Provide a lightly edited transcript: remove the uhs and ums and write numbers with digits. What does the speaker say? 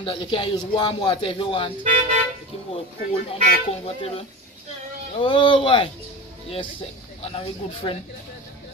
That you can use warm water if you want. Make it more cool and more comfortable. Oh boy. Yes, one of my good friend.